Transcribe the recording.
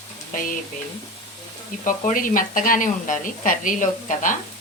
Fry అయిపోయింది. ఈ పకోడీలు మెత్తగానే ఉండాలి కర్రీలోకి కదా.